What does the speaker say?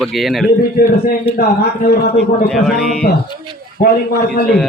ಬಗ್ಗೆ ಏನು ಹೇಳ್ತೀರಿ? ನಾಲ್ಕನೇ ಓವರ್ ತೆಗೆದುಕೊಂಡು ಪ್ರಶಾಂತ್ ಬೌಲಿಂಗ್ ಮಾರ್ಕ್ ನಲ್ಲಿ.